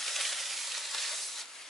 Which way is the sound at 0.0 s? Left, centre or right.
Centre.